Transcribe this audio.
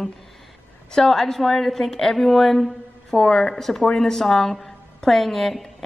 So I just wanted to thank everyone for supporting the song, playing it.